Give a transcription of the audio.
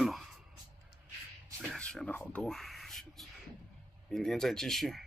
哎呀，选了好多，明天再继续。